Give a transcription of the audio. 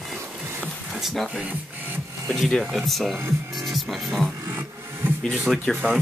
It's nothing. What'd you do? It's just my phone. You just licked your phone?